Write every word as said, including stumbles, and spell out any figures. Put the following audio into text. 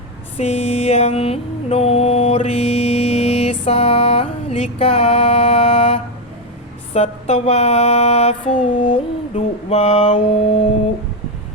เสียงโนรีสาลิกา สัตวาฝูงดุเวา